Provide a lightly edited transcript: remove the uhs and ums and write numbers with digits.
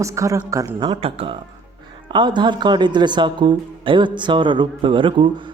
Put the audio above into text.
ನಮಸ್ಕಾರ ಕರ್ನಾಟಕ. ಆಧಾರ್ ಕಾರ್ಡ್ ಇದ್ದರೆ ಸಾಕು, 50,000 ರೂಪಾಯಿವರೆಗೂ.